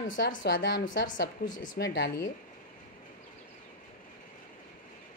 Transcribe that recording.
अनुसार, स्वादानुसार सब कुछ इसमें डालिए।